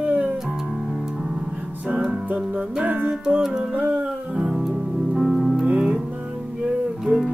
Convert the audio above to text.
Satana mezi polo la. Enange.